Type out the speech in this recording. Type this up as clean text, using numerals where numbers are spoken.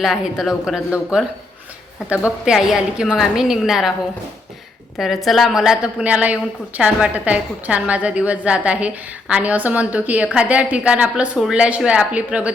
आहे तर लवकरात लवकर. आता बघते, आई आली की मग आम्ही निघणार आहोत. तर चला, मला तर पुण्याला येऊन खूप छान वाटत आहे, खूप छान माझा दिवस जात आहे. आणि असं म्हणतो की एखाद्या ठिकाण आपलं सोडल्याशिवाय आपली प्रगती.